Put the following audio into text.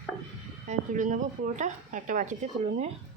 আমি তুলে নেবো পুরোটা, একটা বাটিতে তুলে নিয়ে।